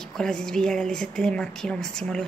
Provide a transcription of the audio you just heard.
Piccola si sveglia dalle 7 del mattino, massimo alle